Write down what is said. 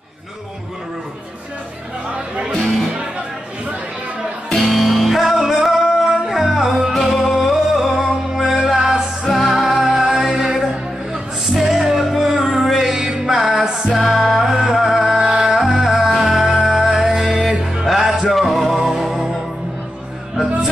Another one we're going to ruin. How long will I slide? Separate my side. I don't.